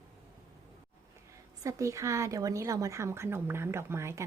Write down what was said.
สวัสดีค่ะ เดี๋ยววันนี้เรามาทำขนมน้ำดอกไม้กัน